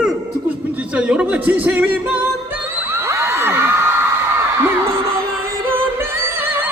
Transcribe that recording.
듣고 싶은지 진짜 여러분의 진심이 뭔데? 못 넘어가 이번에.